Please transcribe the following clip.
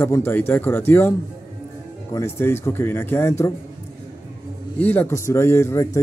Puntadita decorativa con este disco que viene aquí adentro y la costura ahí es recta.